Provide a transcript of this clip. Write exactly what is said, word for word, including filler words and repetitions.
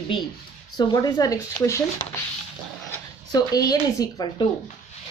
B. So what is our next question? So A N is equal to.